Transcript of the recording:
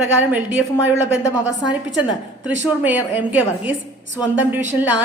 പ്രകാരം LDFുമായുള്ള ബന്ധം അവസാനിപ്പിച്ചെന്ന് Thrissur mayor MK Varghese. സ്വന്തം ഡിവിഷനിൽ.